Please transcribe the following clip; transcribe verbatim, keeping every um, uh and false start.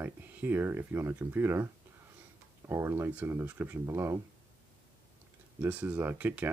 Right here if you're on a computer, or links in the description below. This is a KitKat.